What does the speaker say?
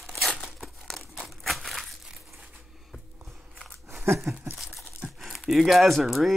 You guys are